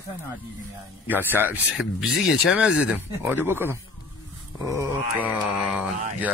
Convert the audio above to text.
Fena değilim yani. Ya sen bizi geçemez dedim. Hadi bakalım. Hoppa. Gel.